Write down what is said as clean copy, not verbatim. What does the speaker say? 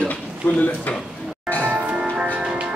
كل الاحترام.